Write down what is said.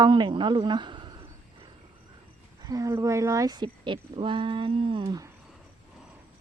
องหนึ่งเนาะลูกเนาะ แพรรวย111 วัน